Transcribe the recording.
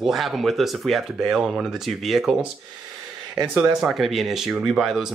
We'll have them with us if we have to bail on one of the two vehicles. And so that's not going to be an issue. And we buy those.